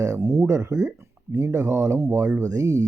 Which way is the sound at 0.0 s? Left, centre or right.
Centre.